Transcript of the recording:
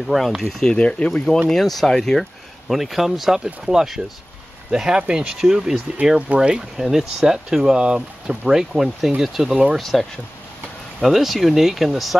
Ground you see there, it would go on the inside here. When it comes up, it flushes. The half-inch tube is the air brake, and it's set to brake when thing gets to the lower section. Now this is unique in the